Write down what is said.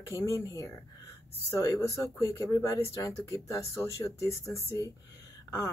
Came in here. So it was so quick. Everybody's trying to keep that social distancing.